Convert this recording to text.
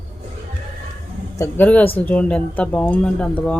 దగ్గరగా అసలు చూడండి ఎంత బాగుందంటే అంత బాగుంది.